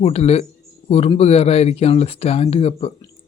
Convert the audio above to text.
കൂട്ടിൽ ഉറുമ്പ് കയറാതിരിക്കാനുള്ള stand cup.